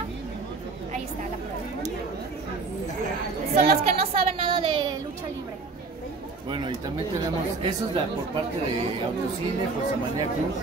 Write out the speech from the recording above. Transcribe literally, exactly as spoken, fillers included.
Ahí está la prueba. Son los que no saben nada de lucha libre. Bueno, y también tenemos, eso es la, por parte de Autocine, Fuerza Manía Club.